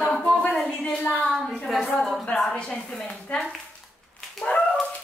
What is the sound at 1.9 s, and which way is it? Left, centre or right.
Speech, centre.